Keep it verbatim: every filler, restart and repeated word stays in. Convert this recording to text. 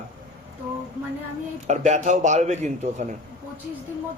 তো মানে আমি এই আর ব্যথাও বাড়বে কিন্তু ওখানে। পঁচিশ দিন মতো।